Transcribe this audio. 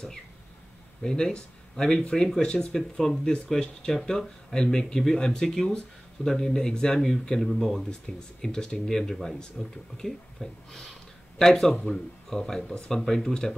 Very nice. I will frame questions from this question chapter. I'll give you MCQs so that in the exam you can remember all these things interestingly and revise. Okay, fine. Types of wool fibers. 1.2 is type.